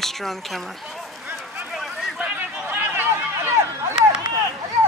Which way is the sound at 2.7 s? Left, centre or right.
Right.